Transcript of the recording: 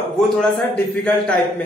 वो थोड़ा सा डिफिकल्ट टाइप में।